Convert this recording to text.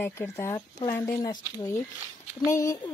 ആക്കിയെടുത്ത ആ പ്ലാന്റ് നശിച്ചു പോയി. പിന്നെ ഈ